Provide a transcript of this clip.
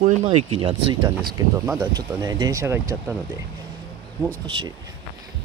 小山駅には着いたんですけど、まだちょっとね、電車が行っちゃったので、もう少し。